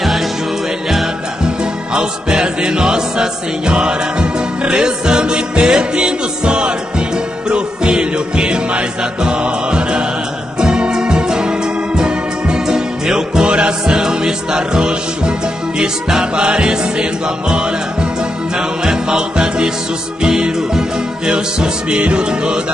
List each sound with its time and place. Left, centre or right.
1.4 s music: right
18.9 s music: centre